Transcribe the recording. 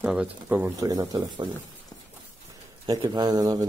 Nawet pomontuję na telefonie. Jakie plany na nowy